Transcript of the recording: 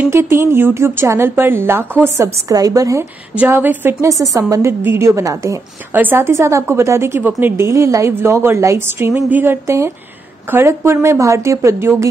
इनके 3 YouTube channel पर लाखों सब्सक्राइबर हैं, जहां वे फिटनेस से संबंधित वीडियो बनाते हैं। और साथ ही साथ आपको बता दें कि वो अपने daily live vlog और लाइव स्ट्रीमिंग भी करते हैं। खड़गपुर में भारतीय प्रौद्योगिकी।